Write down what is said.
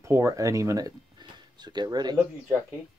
Pour at any minute. So get ready. I love you, Jackie.